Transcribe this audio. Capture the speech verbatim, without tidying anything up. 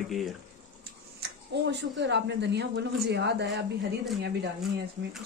गई है। ओ शुक्र आपने धनिया बोला, मुझे याद आया अभी हरी धनिया भी डालनी है इसमें।